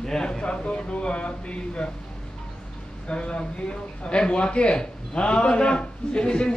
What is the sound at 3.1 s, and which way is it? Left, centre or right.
Speech, left.